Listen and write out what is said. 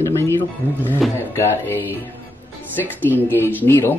Into my needle. I've got a 16 gauge needle.